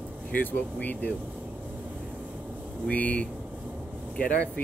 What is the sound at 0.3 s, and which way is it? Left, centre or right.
Speech, left.